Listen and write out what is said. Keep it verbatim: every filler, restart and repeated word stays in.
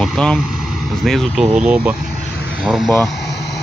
Отам, знизу того лоба, горба.